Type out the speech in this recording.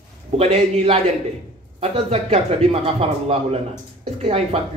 Bu ko dee ñuy laajante: atazakkarta bi ma xafara Allahu lana? Est-ce que yaa ngi fàttali?